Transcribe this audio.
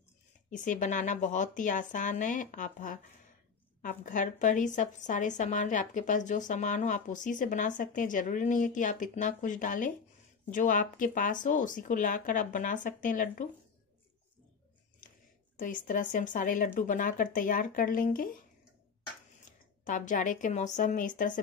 इसे बनाना बहुत ही आसान है। आप घर पर ही सब सारे सामान, आपके पास जो सामान हो आप उसी से बना सकते हैं। ज़रूरी नहीं है कि आप इतना कुछ डालें, जो आपके पास हो उसी को लाकर आप बना सकते हैं लड्डू। तो इस तरह से हम सारे लड्डू बनाकर तैयार कर लेंगे। तो आप जाड़े के मौसम में इस तरह से।